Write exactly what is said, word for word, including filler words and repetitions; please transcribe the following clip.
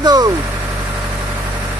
Do.